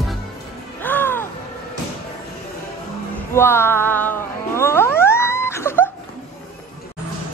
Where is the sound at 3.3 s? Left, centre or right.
Centre.